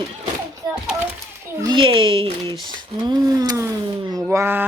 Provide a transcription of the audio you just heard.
Yes. Wow.